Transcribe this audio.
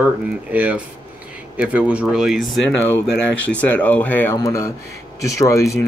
Certain if it was really Zeno that actually said, oh, hey, I'm gonna destroy these.